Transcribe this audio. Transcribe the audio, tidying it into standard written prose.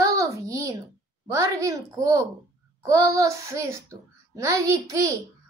Солов'їну, барвінкову, колосисту, навіки.